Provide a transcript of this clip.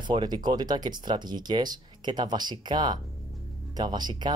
Διαφορετικότητα και τις στρατηγικές και τα βασικά